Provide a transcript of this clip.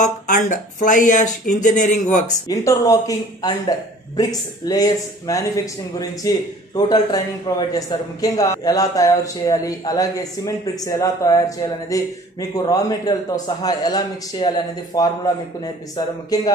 And fly ash engineering works, interlocking and bricks layers manufacturing గురించి total training provide చేస్తారు. ముఖ్యంగా ఎలా తయారు చేయాలి, అలాగే సిమెంట్ బ్రిక్స్ ఎలా తయారు చేయాలి అనేది మీకు రా మెటీరియల్ తో సహా ఎలా మిక్స్ చేయాలి అనేది ఫార్ములా మీకు నేర్పిస్తారు. ముఖ్యంగా.